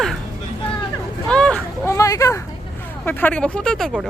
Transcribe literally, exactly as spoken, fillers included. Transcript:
아, oh my god. 막 다리가 막 후들덜거려.